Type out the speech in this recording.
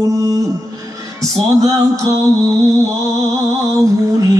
صدق الله.